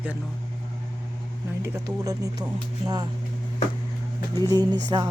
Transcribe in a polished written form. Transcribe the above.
Gano'n. Na hindi katulad nito, oh, na naglilinis lang.